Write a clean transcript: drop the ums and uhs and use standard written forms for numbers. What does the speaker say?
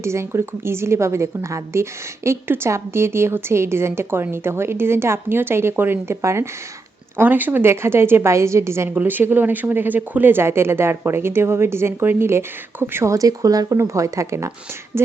Design করে খুব ইজিলিভাবে দেখুন হাত দিয়ে একটু চাপ দিয়ে দিয়ে হচ্ছে এই ডিজাইনটা করে নিতে হয়। এই ডিজাইনটা আপনিও চাইলে করে নিতে পারেন। অনেক সময় দেখা যায় যে বাইরে যে ডিজাইনগুলো সেগুলো অনেক সময় দেখা যায় খুলে যায় তেলে দেওয়ার পরে, কিন্তু এভাবে ডিজাইন করে নিলে খুব সহজে খোলার কোনো ভয় থাকে না।